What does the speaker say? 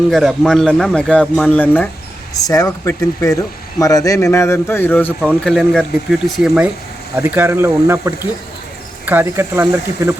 గారి అభిమానులన్నా, మెగా అభిమానులన్నా సేవకు పెట్టిన పేరు. మరి అదే నినాదంతో ఈరోజు పవన్ కళ్యాణ్ గారు డిప్యూటీ సీఎం అయి అధికారంలో ఉన్నప్పటికీ కార్యకర్తలందరికీ పిలుపు.